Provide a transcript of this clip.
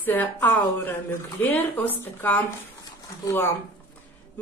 Це Аура Мюглер, ось така була.